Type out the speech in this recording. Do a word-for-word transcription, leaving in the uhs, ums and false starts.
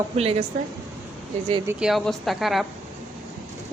খুলে গেছে। এই যে এদিকে অবস্থা খারাপ।